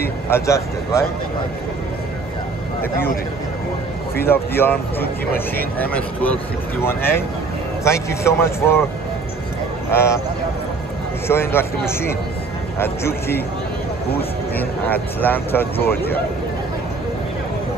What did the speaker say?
Adjusted, right? The beauty. Feet of the arm, Juki machine, MS1261A. Thank you so much for showing us the machine at Juki booth in Atlanta, Georgia.